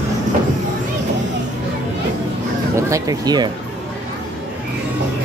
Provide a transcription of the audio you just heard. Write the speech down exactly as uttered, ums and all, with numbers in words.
Looks like they're here.